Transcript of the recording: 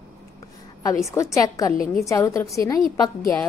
अब इसको चेक कर लेंगे, चारों तरफ से ना ये पक गया है।